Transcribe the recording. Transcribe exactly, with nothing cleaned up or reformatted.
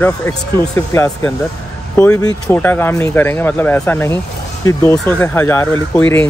सिर्फ exclusive class के अंदर कोई भी छोटा काम नहीं करेंगे, मतलब ऐसा नहीं कि दो सौ से हज़ार वाली कोई रेंज।